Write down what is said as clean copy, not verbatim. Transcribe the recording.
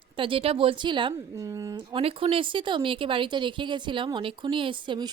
তা যেটা বলছিলাম, অনেকক্ষণ এসছি তো, মেয়েকে বাড়িতে রেখে গেছিলাম, অনেকক্ষণই এসছি আমি।